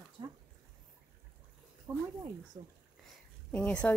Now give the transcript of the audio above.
¿Cómo ella hizo? En esa.